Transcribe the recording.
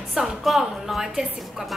2 กล่อง 170 กว่าบาท